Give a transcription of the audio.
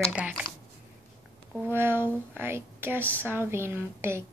Right back. Well, I guess I'll be in big.